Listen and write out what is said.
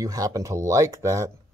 You happen to like that,